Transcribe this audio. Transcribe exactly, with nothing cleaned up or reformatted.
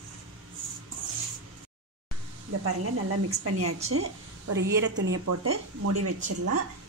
இதை பாருங்கள், நல்லா மிக்ஸ் பண்ணியாச்சு. ஒரு ஈர துணியை போட்டு மூடி வச்சிடலாம்.